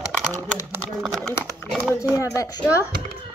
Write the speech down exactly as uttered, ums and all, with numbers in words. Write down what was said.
What do you have extra?